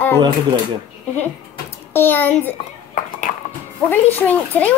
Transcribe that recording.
Oh, that's a good idea. And we're going to be showing, today.